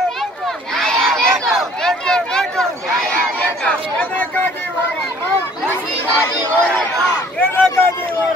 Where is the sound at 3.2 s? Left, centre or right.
Centre.